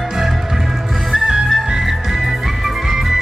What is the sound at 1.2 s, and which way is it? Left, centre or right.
Music, right.